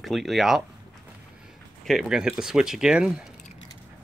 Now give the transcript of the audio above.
Completely out. Okay, we're gonna hit the switch again.